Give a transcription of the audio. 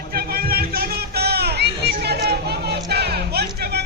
বাংলার জনতা বলছে।